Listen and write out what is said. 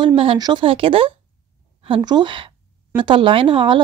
أول ما هنشوفها كده هنروح مطلعينها على.